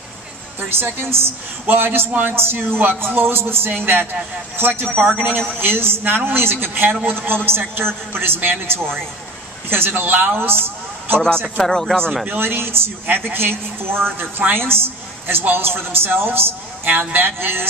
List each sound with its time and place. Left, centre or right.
0.6 s a woman's voice: right
11.4 s speech: centre
12.3 s a woman's voice: right
16.9 s a woman's voice: right